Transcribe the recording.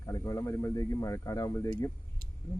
കലക്കവെള്ളം വരുമ്പോഴത്തേക്കും മഴക്കാലമാകുമ്പോഴത്തേക്കും.